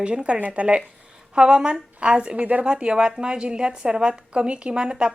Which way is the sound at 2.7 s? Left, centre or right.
Right.